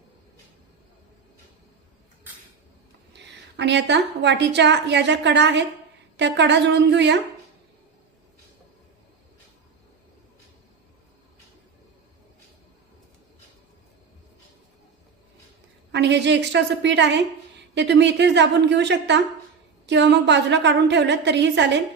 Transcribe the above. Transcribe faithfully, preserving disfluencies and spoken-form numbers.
आणि आता वाटीच्या या ज्या कडा आहेत त्या कडा जुळून घेऊया. आणि हे जे एक्स्ट्राचं पीठ आहे ते तुम्ही इथेच दाबून घेऊ शकता किंवा मग बाजूला काढून ठेवलं तरीही चालेल.